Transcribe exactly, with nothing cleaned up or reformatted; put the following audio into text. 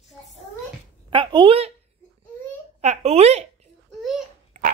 Ah, oui. Ah, oui.